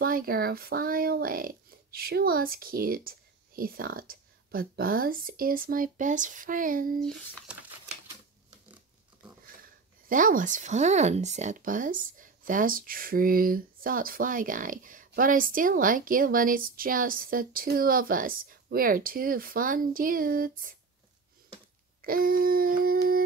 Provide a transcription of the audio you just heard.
Fly Girl fly away. She was cute, he thought, but Buzz is my best friend. That was fun, said Buzz. That's true, thought Fly Guy, but I still like it when it's just the two of us. We're two fun dudes. 끝.